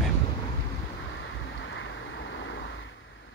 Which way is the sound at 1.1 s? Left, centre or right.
Left.